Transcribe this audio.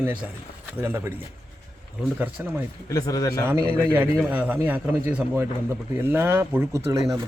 അന്വേഷിച്ചാൽ അത് കണ്ടാൽ പേടിക്കാം. അതുകൊണ്ട് കർശനമായിട്ട് ഇല്ല സാർ, ഇതെല്ലാം സ്വാമിയെ ഈ അടിയും സ്വാമിയെ ആക്രമിച്ച ഈ സംഭവമായിട്ട് ബന്ധപ്പെട്ട് എല്ലാ പുഴുക്കുത്തുകളെയും ഇതിനകത്ത്.